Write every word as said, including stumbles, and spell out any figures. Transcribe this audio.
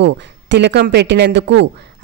తిలకం పెట్టినందుకు.